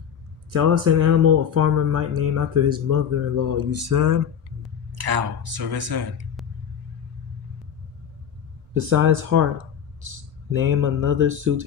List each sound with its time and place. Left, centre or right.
0.5 s speech: right
4.9 s speech: right
8.7 s speech: right
10.6 s speech: right